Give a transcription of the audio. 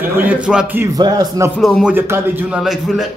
Kwenye track hii verse na flow moja kali juu na like vile.